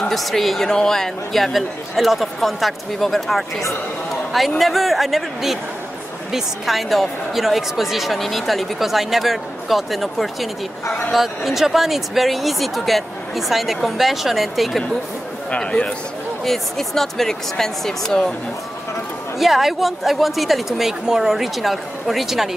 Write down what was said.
Industry, and you have a lot of contact with other artists. I never did this kind of exposition in Italy because I never got an opportunity. But in Japan, it's very easy to get inside the convention and take a booth. A booth. It's not very expensive, so yeah, I want Italy to make more originally.